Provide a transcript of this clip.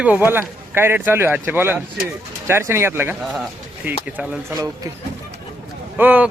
भाऊ, बोला, काय रेट चालू आहे आजचे? बोला ना. 400 नाही घेतला का? ठीक आहे, चालेल, चला, ओके हो.